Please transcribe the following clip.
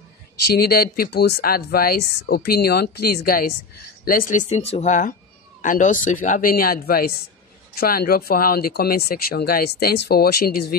She needed people's advice, opinion. Please, guys, let's listen to her. And also, if you have any advice, try and drop for her on the comment section, guys. Thanks for watching this video.